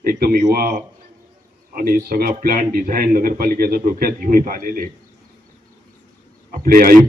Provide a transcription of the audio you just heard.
एकदम युवा आणि सगळा प्लॅन डिझाईन नगरपालिकेचा डोक्यात घेऊन इथं आलेले आपले आयुक्त.